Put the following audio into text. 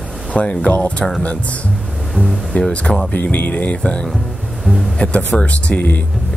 Playing golf tournaments, you always come up, you can eat anything. Hit the first tee.